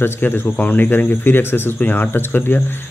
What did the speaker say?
Touch किया तो इसको काउंट नहीं करेंगे। फिर एक्स एक्सिस को यहाँ टच कर दिया।